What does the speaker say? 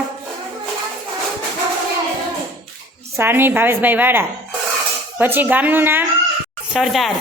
સાનવી ભાવેશભાઈ વાળા. પછી ગામનું નામ? સરદાર.